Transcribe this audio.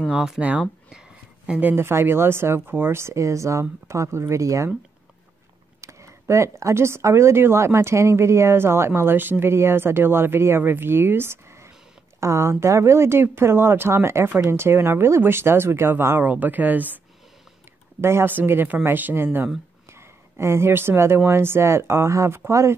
Off now. And then the Fabuloso, of course, is a popular video. But I really do like my tanning videos. I like my lotion videos. I do a lot of video reviews that I really do put a lot of time and effort into. And I really wish those would go viral because they have some good information in them. And here's some other ones that have quite a